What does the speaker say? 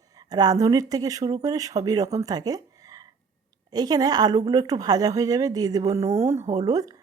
রাঁধুনির থেকে শুরু করে সবই রকম থাকে। এইখানে আলুগুলো একটু ভাজা হয়ে যাবে, দিয়ে দেবো নুন, হলুদ।